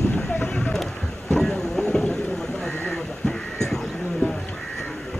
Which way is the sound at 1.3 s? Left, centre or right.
Centre.